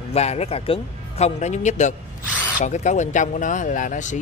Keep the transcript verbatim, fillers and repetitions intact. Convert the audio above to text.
và rất là cứng, không nó nhúc nhích được. Còn kết cấu bên trong của nó là nó sử.